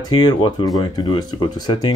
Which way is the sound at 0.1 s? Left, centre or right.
Centre.